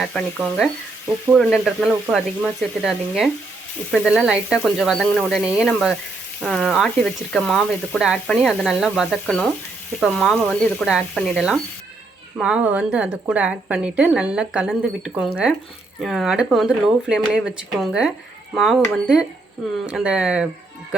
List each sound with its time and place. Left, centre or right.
0.0 s a woman's voice: centre
1.3 s a woman's voice: centre